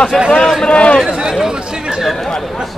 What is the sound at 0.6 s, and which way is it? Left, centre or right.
Speech, left.